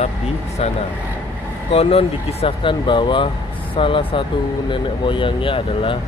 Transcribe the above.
Di sana. Konon dikisahkan bahwa salah satu nenek moyangnya adalah